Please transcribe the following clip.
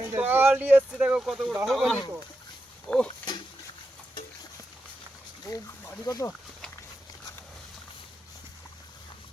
পালিয়ে এসছে দেখো কত বড়। বাহুবলী তো। ও ও ভারী কত।